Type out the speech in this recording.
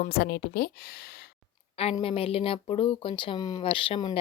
Rooms అనేటివి. And మేము వెళ్ళినప్పుడు కొంచెం వర్షం ఉండే.